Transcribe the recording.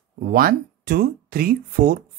1, 2, 3, 4,